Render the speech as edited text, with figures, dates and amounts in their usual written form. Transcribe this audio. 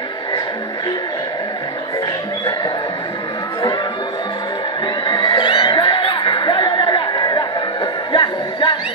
Ya, ya, ya.